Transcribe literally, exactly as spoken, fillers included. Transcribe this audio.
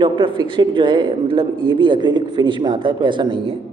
Doctor Fixit जो है मतलब ये भी एक्रेलिक फिनिश में आता है, तो ऐसा नहीं है।